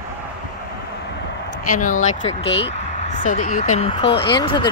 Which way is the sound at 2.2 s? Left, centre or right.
Left.